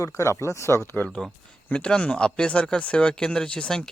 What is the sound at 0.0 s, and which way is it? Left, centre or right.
Speech, left.